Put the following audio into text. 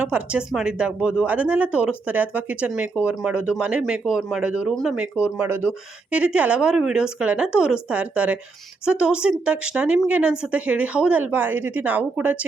Purchase ಮಾಡಿದ್ದಾಗ್ಬೋದು, ಅದನ್ನೆಲ್ಲ ತೋರಿಸ್ತಾರೆ. ಅಥವಾ kitchen make over ಮಾಡೋದು, ಮನೆ ಮೇಕ್ ಓವರ್ ಮಾಡೋದು, ರೂಮ್ನ ಮೇಕ್ ಓವರ್ ಮಾಡೋದು, ಈ ರೀತಿ ಹಲವಾರು ವೀಡಿಯೋಸ್ಗಳನ್ನು ತೋರಿಸ್ತಾ ಇರ್ತಾರೆ. ಸೊ ತೋರಿಸಿದ ತಕ್ಷಣ ನಿಮ್ಗೇನು ಅನಿಸುತ್ತೆ ಹೇಳಿ? ಹೌದಲ್ವಾ, ಈ ರೀತಿ ನಾವು ಕೂಡ.